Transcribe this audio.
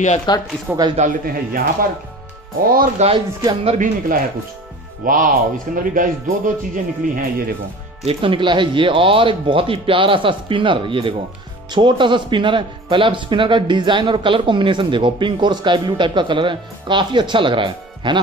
है कट, इसको गाइस डाल देते हैं यहाँ पर। और गाइस इसके अंदर भी निकला है कुछ, वाह, इसके अंदर भी गाइस दो दो चीजें निकली हैं। ये देखो, एक तो निकला है ये और एक बहुत ही प्यारा सा स्पिनर। ये देखो छोटा सा स्पिनर है। पहले आप स्पिनर का डिजाइन और कलर कॉम्बिनेशन देखो, पिंक और sky blue type का कलर है, काफी अच्छा लग रहा है, है ना।